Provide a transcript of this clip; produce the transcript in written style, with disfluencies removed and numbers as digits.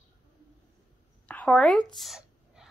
Hearts.